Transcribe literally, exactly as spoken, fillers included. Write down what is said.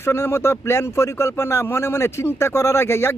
মতো প্ল্যান পরিকল্পনা মনে মনে চিন্তা করার আগে এক।